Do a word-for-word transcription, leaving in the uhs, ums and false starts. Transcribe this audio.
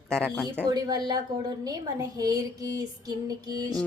ఈ చెప్తారా కొంచెం? పొడి వల్ల కూడా మన హెయిర్ కి, స్కిన్ కి.